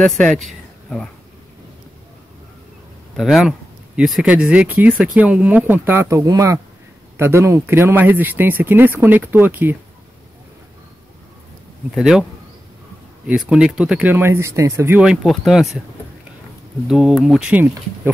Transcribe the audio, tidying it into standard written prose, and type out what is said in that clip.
17. Olha lá. Tá vendo? Isso quer dizer que isso aqui é algum contato, alguma... Tá dando, criando uma resistência aqui nesse conector aqui. Entendeu? Esse conector tá criando uma resistência. Viu a importância do multímetro? Eu